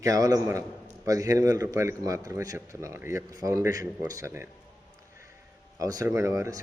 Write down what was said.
కేవలం మనం 15,000 రూపాయలకి మాత్రమే చెప్తున్నాం ఈ యొక్క ఫౌండేషన్ కోర్స్ అనేది. అవసరమైన వారు.